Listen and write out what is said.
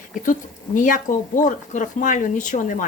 І тут ніякого крохмалю, нічого немає.